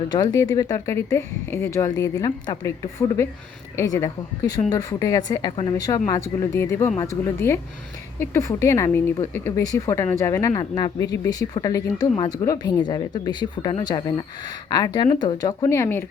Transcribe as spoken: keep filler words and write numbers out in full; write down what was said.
জল দিয়ে দিবে তরকারিতে। এই যে জল দিয়ে দিলাম, তারপরে একটু ফুটবে। এই যে দেখো কি সুন্দর ফুটে গেছে। এখন আমি সব মাছগুলো দিয়ে দেবো। মাছগুলো দিয়ে একটু ফুটিয়ে নামিয়ে নিব। বেশি ফোটানো যাবে না, না না বেশি ফোটালে কিন্তু মাছগুলো ভেঙে যাবে, তো বেশি ফুটানো যাবে না। আর জানো তো, যখনই আমি এরকম।